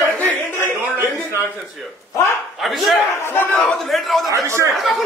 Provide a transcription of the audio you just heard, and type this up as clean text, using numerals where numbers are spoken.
I don't like this nonsense here. Abhishek. Late రావద్దు. Abhishek.